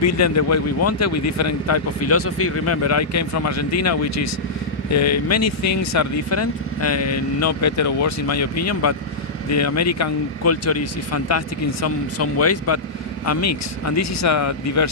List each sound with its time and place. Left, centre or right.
0.0 s speech: left